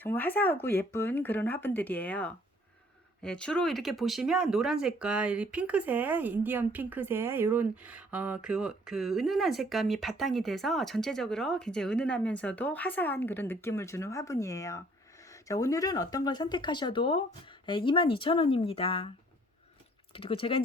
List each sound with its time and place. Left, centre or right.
0.0 s speech: centre
20.1 s speech: centre